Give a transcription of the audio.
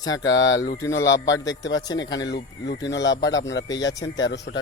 Lutino lovebird দেখতে পাচ্ছেন, এখানে লুটিনো লাভবার্ড আপনারা পেয়ে যাচ্ছেন 1300 টাকা।